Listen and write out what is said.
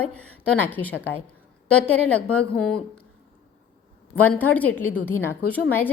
તો નાખી શકાય. તો અત્યારે લગભગ હું 1/3 જેટલી દૂધી નાખું છું. મેં જે